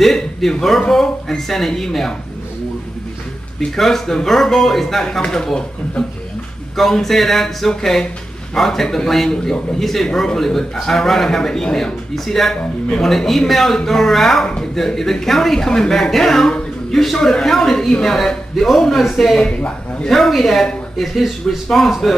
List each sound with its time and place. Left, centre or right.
0.0 s speech: centre
3.7 s speech: centre
6.8 s a man's voice: centre